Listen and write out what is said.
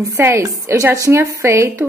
Pincéis eu já tinha feito.